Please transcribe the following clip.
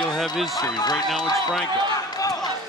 He'll have his series. Right now it's Franco.